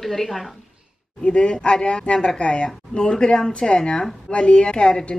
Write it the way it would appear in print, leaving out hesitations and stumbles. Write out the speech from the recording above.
കറി കാണാം. ഇത് അര നേന്ത്രക്കായ, 100 ഗ്രാം ചേന, വലിയ ക്യാരറ്റിന്റെ.